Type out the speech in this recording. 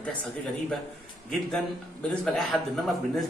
بتحصل دي غريبة جدا بالنسبة لأي حد، إنما بالنسبة.